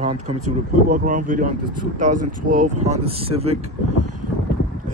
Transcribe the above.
Honda coming to the quick walk around video on the 2012 Honda Civic.